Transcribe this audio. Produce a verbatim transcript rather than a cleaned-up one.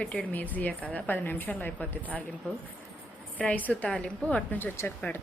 పెట్టేయడం ఈజీయే కదా, పది నిమిషాలు అయిపోద్ది తాలింపు. రైస్ తాలింపు అటు నుంచి వచ్చాక పెడతాను.